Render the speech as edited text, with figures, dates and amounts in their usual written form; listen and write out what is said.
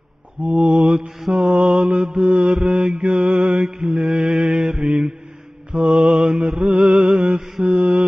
Kutsaldır göklerin Tanrısı.